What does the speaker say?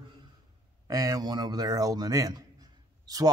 and one over there holding it in. Swap.